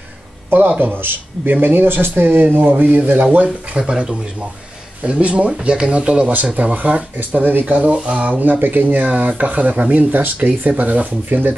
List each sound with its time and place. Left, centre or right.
0.5 s speech: right
2.5 s speech: right
3.7 s speech: right
7.2 s speech: right
7.6 s speech: right
8.4 s speech: right
10.2 s speech: right